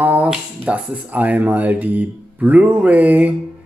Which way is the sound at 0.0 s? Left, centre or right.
Right.